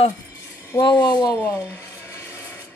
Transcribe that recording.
Wow.